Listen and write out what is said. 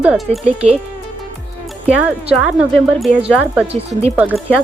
10 એટલે કે ત્યાં 4 નવેમ્બર 2025 સુધી પગથિયા.